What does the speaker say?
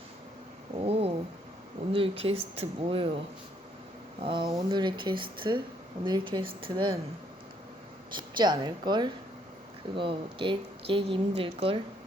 오, 오늘 퀘스트 뭐예요? 아, 오늘의 퀘스트? 오늘 퀘스트는 쉽지 않을걸? 그거 깨기 힘들걸?